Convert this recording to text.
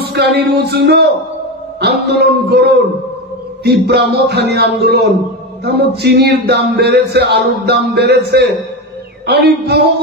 উস্কানি রুচুনো আন্দোলন করুন, তিপ্রা মথানি আন্দোলন। তামো চিনির দাম বেড়েছে, আলুর দাম বেড়েছে। আমি।